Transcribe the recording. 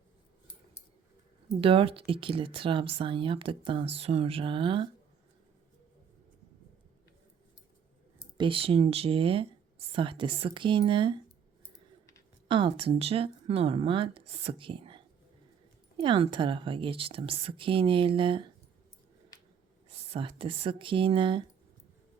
4 ikili trabzan yaptıktan sonra 5. sahte sık iğne, 6. normal sık iğne. Yan tarafa geçtim sık iğne ile sahte sık iğne.